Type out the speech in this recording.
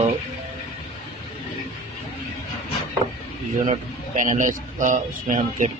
Unit panel है इसका, उसमें हम किट।